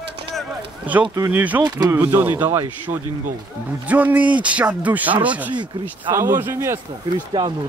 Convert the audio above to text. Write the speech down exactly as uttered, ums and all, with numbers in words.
Желтую, не желтую. Ну, Буденный, давай, еще один гол. Буденный от души. Короче, Криштиану. Того же места. Криштиану.